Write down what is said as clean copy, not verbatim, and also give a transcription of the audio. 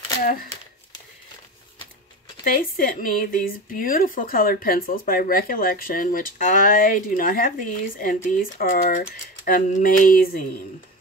They sent me these beautiful colored pencils by Recollection, which I do not have these, and these are amazing.